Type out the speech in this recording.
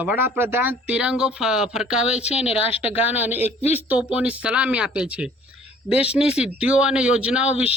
વડાપ્રધાન તિરંગો ફરકાવે છે અને રાષ્ટ્રગાન અને 21 તોપોની સલામી આપે છે. દેશની સિદ્ધિઓ અને યોજનાઓ વિશે.